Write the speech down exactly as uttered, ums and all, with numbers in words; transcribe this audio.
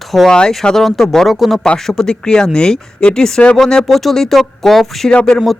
হওয়ায় সাধারণত বড় কোনো পার্শ্ব প্রতিক্রিয়া নেই। এটি সেবনে প্রচলিত কফ সিরাপের মতো।